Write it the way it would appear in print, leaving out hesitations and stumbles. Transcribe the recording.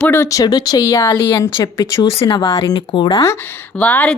చెడు చెయ్యాలి అని చెప్పి చూసిన వారిని కూడా వారి